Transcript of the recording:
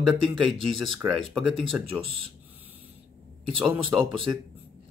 Pagdating kay Jesus Christ, pagdating sa Diyos, it's almost the opposite.